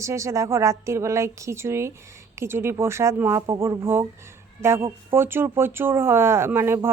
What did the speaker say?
এসে দেখো রাত্রির বেলায় খিচুড়ি খিচুড়ি প্রসাদ, মহাপ্রভুর ভোগ। দেখো প্রচুর প্রচুর মানে।